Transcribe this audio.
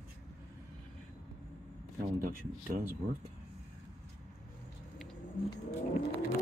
Parallel induction does work.